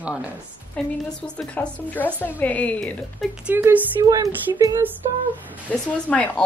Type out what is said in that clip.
Honest. I mean, this was the custom dress I made. Like, do you guys see why I'm keeping this stuff? This was my